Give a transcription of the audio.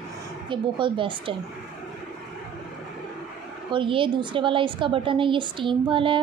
ये बहुत बेस्ट है। और ये दूसरे वाला इसका बटन है, ये स्टीम वाला है।